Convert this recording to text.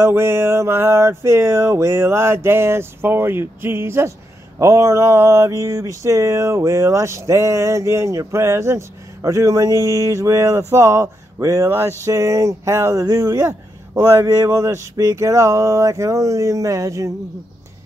Will my heart feel? Will I dance for you, Jesus? Or in awe of you be still? Will I stand in your presence? Or to my knees will I fall? Will I sing hallelujah? Will I be able to speak at all? I can only imagine.